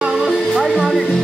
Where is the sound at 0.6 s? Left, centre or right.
Centre.